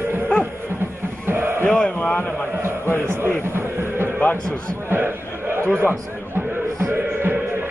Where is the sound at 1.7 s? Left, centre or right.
Centre.